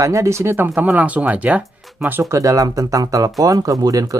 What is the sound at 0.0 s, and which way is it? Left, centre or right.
Speech, right.